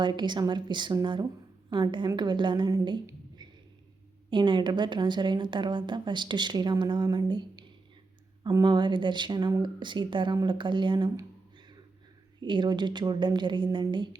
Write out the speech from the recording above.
వారికి సమర్పిస్తున్నారు. ఆ టైంకి వెళ్ళానండి. నేను హైదరాబాద్ ట్రాన్స్ఫర్ అయిన తర్వాత ఫస్ట్ శ్రీరామనవమి అండి. అమ్మవారి దర్శనం, సీతారాముల కళ్యాణం ఈరోజు చూడడం జరిగిందండి.